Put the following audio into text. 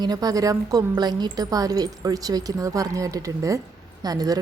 ഇതിന് പകരം കുമ്പളങ്ങിയിട്ട് പാൽ ഒഴിച്ച് വെക്കുന്നത് പറഞ്ഞു കേട്ടിട്ടുണ്ട്. ഞാനിതുവരെ.